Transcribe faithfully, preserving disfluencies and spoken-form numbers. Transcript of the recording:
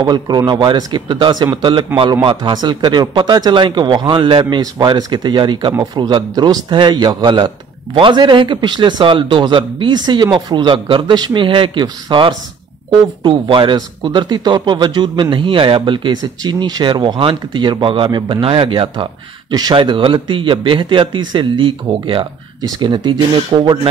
Novel corona virus की इब्तिदा से मुतल्लिक मालूमात हासिल करें और पता चलाएं कि वुहान लैब में इस वायरस की तैयारी का मफरूज़ा दुरुस्त है या गलत। वाज़ेह रहे कि पिछले साल दो हज़ार बीस से ये मफरूज़ा गर्दिश में है कि SARS CoV two virus कुदरती तौर पर वजूद में नहीं आया, बल्कि इसे चीनी शहर वुहान के तजर्बागाह में बनाया गया था, जो शायद गलती या बेएहतियाती से लीक हो गया, जिसके नतीजे में कोविड।